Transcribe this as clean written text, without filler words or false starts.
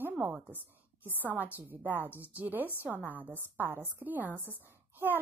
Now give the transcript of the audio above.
Remotas, que são atividades direcionadas para as crianças.